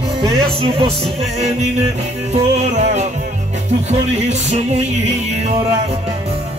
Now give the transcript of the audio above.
Πες μου πως δεν είναι τώρα του χωρισμού η ώρα.